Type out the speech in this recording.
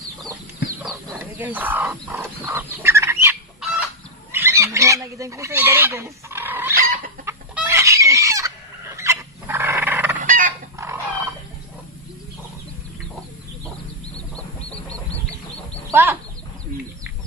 Grabe, guys. Ang na kitang piso dari, guys. Pa!